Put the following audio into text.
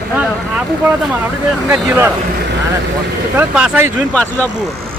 આબુ પડે તમારે, આપણે બે હંગાત જીલો. તરત પાછા જોઈને પાછું જ આપવું.